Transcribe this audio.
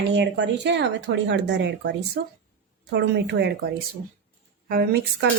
પાણી એડ કર્યું છે. હવે થોડી હળદર એડ કરીશું, થોડું મીઠું એડ કરીશું. હવે મિક્સ કરી.